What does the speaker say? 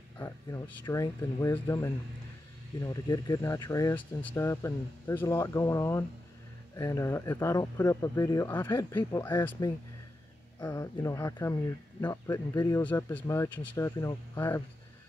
You know, strength and wisdom, and, you know, to get a good night's rest and stuff. And there's a lot going on. And if I don't put up a video, I've had people ask me, you know, how come you're not putting videos up as much and stuff. You know, I have